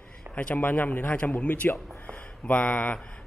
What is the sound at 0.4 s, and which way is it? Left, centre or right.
A man's voice, left.